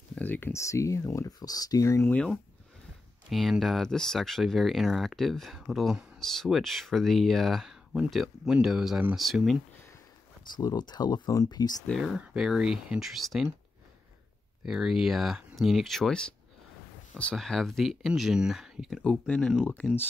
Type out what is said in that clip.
As you can see, the wonderful steering wheel. And this is actually very interactive little switch for the windows, I'm assuming. It's a little telephone piece there. Very interesting. Very unique choice. Also have the engine. You can open and look inside.